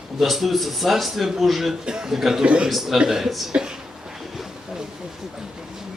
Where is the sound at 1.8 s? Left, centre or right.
Centre.